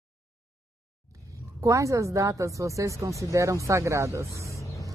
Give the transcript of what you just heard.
Quais as datas vocês consideram sagradas?